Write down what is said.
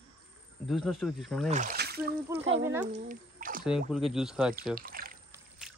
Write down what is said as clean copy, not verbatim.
Juice নষ্ট করছিস কেন? সুইমিং পুল খাইবে না? Swimming পুলকে juice খাওয়াচ্ছ।